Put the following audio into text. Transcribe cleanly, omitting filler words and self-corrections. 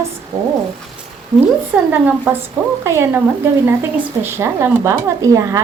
Pasko. Minsan lang ang Pasko, kaya naman gawin natin espesyal ang bawat.